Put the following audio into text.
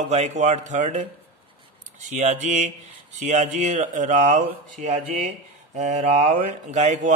Gaikwad third, Sayaji Rao Gaikwad.